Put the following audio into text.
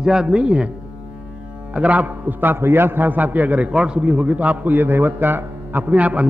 ईजाद नहीं है। अगर आप उस्ताद फैयाज खान साहब के अगर रिकॉर्ड सुनी होगी तो आपको ये दैवत का अपने आप।